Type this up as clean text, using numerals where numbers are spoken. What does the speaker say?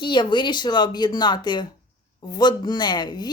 Які я вирішила об'єднати в одне.